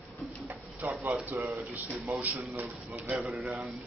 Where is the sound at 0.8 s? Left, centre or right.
Right.